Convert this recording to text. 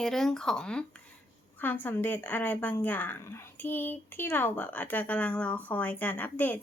เรื่องของ ความสำเร็จอะไรบางอย่างที่เราแบบอาจจะกำลังรอคอยการอัปเดต